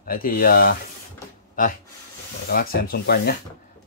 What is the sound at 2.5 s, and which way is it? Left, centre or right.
Rub, left.